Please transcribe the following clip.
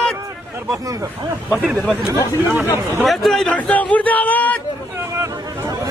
मुर्दाबाद।